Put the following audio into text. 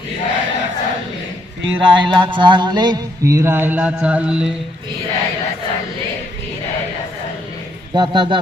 फिरायला चालले, फिरायला चालले. जाता जाता.